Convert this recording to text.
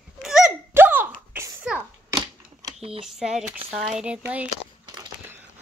The ducks! He said excitedly.